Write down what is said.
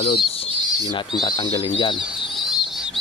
Lods. Hindi natin tatanggalin dyan.